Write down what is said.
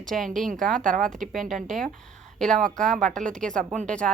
చేయండి. ఇంకా తర్వాత టిప్ ఏంటంటే ఇలా ఒక బట్టలు ఉతికే సబ్బు ఉంటే చాలా.